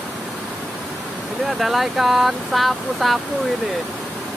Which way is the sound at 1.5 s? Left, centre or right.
Centre.